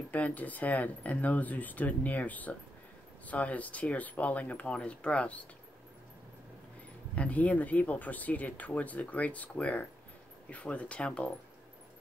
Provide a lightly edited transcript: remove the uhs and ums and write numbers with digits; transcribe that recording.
Bent his head, and those who stood near saw his tears falling upon his breast. And he and the people proceeded towards the great square before the temple.